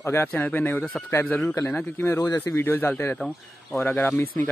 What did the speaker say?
अगर आप चैनल पे नए हो तो सब्सक्राइब ज़रूर कर लेना, क्योंकि मैं रोज़ ऐसी वीडियोज़ डालते रहता हूँ और अगर आप मिस नहीं।